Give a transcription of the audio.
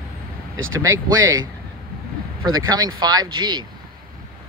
Is to make way for the coming 5G.